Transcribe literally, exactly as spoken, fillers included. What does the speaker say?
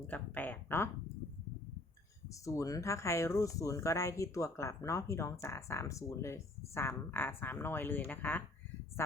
กับ แปด เนาะ ศูนย์ถ้าใครรูดศูนย์ก็ได้ที่ตัวกลับเนาะพี่น้องจ๋าสามศูนย์เลยสามอ่าสามนอยเลยนะคะ